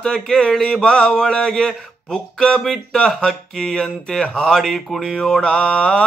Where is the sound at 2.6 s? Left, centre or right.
Centre.